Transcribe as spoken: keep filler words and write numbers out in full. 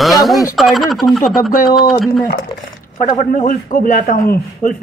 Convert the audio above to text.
क्या भाई स्पाइडर, तुम तो दब गए हो। अभी मैं फटाफट मैं वुल्फ को बुलाता हूँ। वुल्फ।